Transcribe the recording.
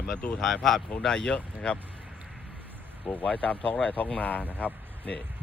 มาตู้ถ่ายภาพคงได้เยอะนะครับ ปลูกไว้ตามท้องไร่ท้องนานะครับ นี่